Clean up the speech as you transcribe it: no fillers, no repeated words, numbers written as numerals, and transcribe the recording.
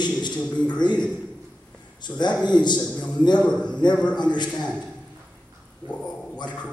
Is still being created. So that means that we'll never, never understand what